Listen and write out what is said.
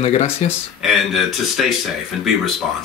Gracias. And to stay safe and be responsible.